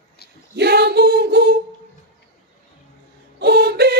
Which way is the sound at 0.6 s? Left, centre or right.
Right.